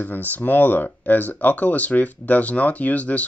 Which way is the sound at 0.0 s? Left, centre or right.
Left.